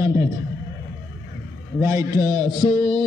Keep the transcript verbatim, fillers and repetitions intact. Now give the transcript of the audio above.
Right, uh, so.